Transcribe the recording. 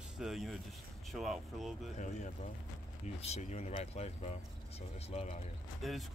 To, you know, just chill out for a little bit. Hell yeah, bro. You in the right place, bro. So it's love out here. It is.